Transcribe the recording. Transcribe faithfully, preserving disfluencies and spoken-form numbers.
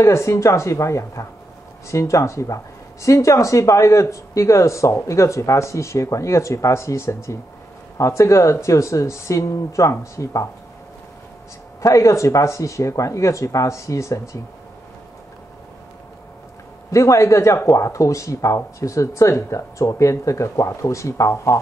这个星状细胞养它，星状细胞，星状细胞一个一个手一个嘴巴吸血管，一个嘴巴吸神经，好，这个就是星状细胞。它一个嘴巴吸血管，一个嘴巴吸神经。另外一个叫寡突细胞，就是这里的左边这个寡突细胞哈。